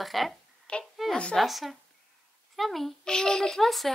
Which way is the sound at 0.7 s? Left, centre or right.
Left.